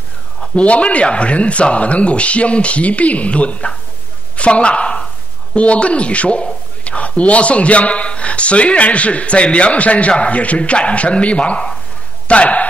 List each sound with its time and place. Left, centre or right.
0.4 s a man's voice: left